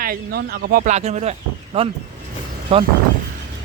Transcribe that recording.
นนท์เอากระเพาะปลาขึ้นไปด้วยนนท์ ชน